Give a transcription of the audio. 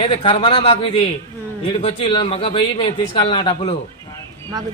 ఏది కర్మనా మాకు ఇది. వీడికి వచ్చి ఇలా మగ పోయి మేము తీసుకెళ్ళిన డబ్బులు. మాకు.